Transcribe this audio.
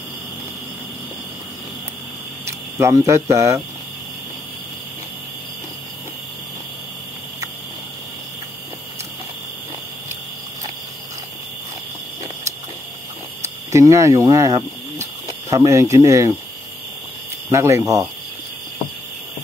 ลำแต๊ๆ กินง่ายอยู่ง่ายครับ ทำเองกินเอง นักเลงพอ